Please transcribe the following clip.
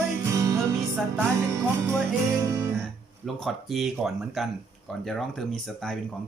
เธอมีสไตล์เป็นของตัวเอง ลงคอร์ด G ก่อนเหมือนกัน ก่อนจะร้องเธอมีสไตล์เป็นของ